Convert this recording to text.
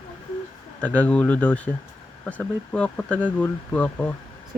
Tagagulo daw siya. Pasabay po ako, tagagulod po ako.